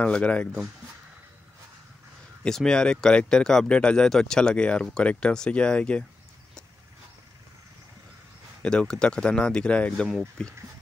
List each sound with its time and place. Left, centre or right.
0.0 s speech: centre
2.4 s speech: centre
8.6 s speech: centre